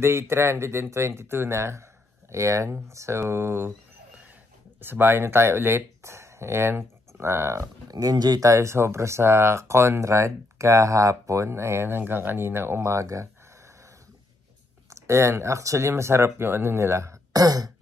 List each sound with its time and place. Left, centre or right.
0.0 s speech: right
4.7 s speech: right
7.9 s speech: right
8.5 s speech: right
14.9 s speech: right
17.3 s throat clearing: right